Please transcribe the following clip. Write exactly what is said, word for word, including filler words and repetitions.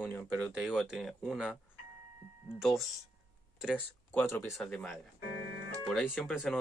Unión, pero te digo, tiene una, dos, tres, cuatro piezas de madera. Por ahí siempre se nota.